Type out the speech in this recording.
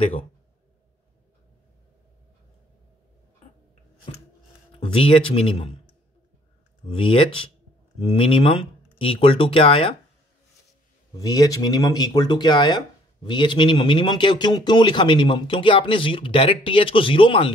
देखो VH minimum equal to क्या आया, VH minimum equal to क्या आया, VH minimum, minimum क्या, क्यों लिखा मिनिमम, क्योंकि आपने डायरेक्ट TH को जीरो मान लिया।